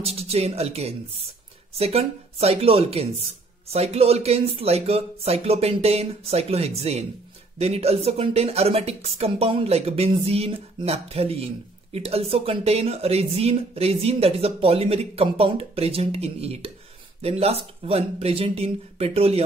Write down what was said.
Chain alkanes. Second, cycloalkanes. Cycloalkanes like a cyclopentane, cyclohexane. Then it also contain aromatics compound like a benzene, naphthalene. It also contain resin that is a polymeric compound present in it. Then last one present in petroleum.